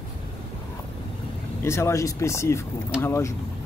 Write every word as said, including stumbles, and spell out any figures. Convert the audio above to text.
Esse relógio em específico é um relógio